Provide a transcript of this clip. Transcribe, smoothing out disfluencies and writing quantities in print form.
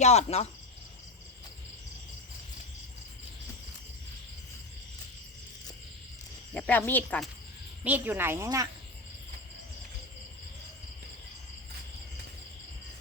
ยอดเนาะ เดี๋ยวไปเอามีดก่อน มีดอยู่ไหนข้างหน้า